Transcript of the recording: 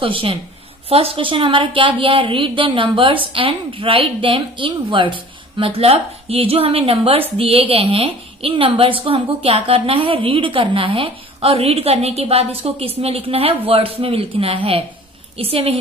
Question, first question हमारा क्या दिया है, read the numbers and write them in words. मतलब ये जो हमें नंबर्स दिए गए हैं, इन नंबर्स को हमको क्या करना है, रीड करना है और रीड करने के बाद इसको किस में लिखना है, वर्ड्स में लिखना है। इसे मैं